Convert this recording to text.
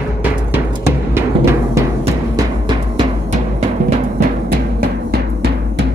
(no speech)